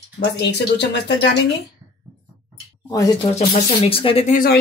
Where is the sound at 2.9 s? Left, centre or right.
Centre; by 4.6 s left.